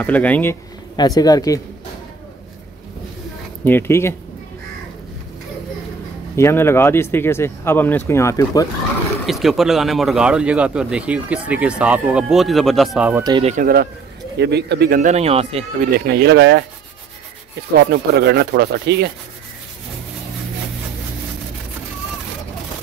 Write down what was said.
पे लगाएंगे ऐसे करके, ये ठीक है, ये हमने लगा दी इस तरीके से। अब हमने इसको यहाँ पे ऊपर, इसके ऊपर लगाना है मोटर गार्ड वाली जगह पे, और देखिए किस तरीके से साफ़ होगा, बहुत ही ज़बरदस्त साफ़ होता है। ये देखें ज़रा, ये भी अभी गंदा नहीं यहाँ से, अभी देखना ये लगाया है, इसको आपने ऊपर रगड़ना थोड़ा सा, ठीक है।